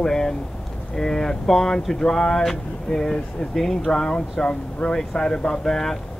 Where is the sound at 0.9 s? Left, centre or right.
Centre.